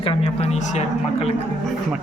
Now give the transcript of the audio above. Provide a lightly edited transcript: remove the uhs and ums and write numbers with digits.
காமி, அப்போ ஈஸியாக இருக்கும் மக்களுக்கு.